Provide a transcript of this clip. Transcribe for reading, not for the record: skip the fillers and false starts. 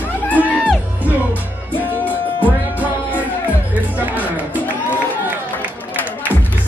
3, 2, Grandpa, it's Donna.